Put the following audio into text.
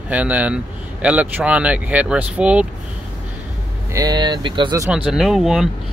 And then electronic headrest fold. And because this one's a new one,